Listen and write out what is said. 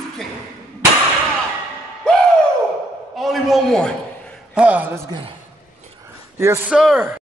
Kick. Woo! Only 1-1. Ah, let's get it. Yes, sir.